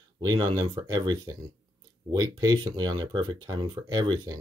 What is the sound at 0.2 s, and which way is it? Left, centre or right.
Speech, centre.